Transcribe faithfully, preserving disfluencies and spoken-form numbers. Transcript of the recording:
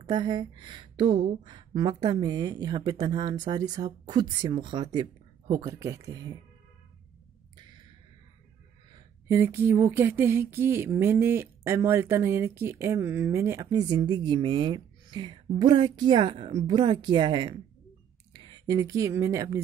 है। तो मक्ता में यहाँ पे तन्हा अंसारी साहब खुद से मुखातिब होकर कहते हैं, यानी कि वो कहते हैं कि मैंने अमाल तन्हा, यानी कि मैंने अपनी ज़िंदगी में बुरा किया बुरा किया है, यानी कि मैंने अपनी।